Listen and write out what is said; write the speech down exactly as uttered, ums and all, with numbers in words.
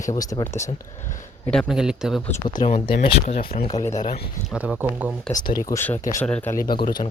বুঝতে পারতেছেন। এটা আপনাকে লিখতে হবে ভোজপত্রের মধ্যে মেশকা জাফরান কালি দ্বারা, অথবা কুমকুম, কেস্তরি, কেশরের কালি বা গুরুজন।